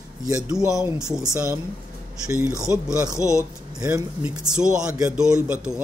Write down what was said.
ידוע ומפורסם שהלכות ברכות הם מקצוע גדול בתורה.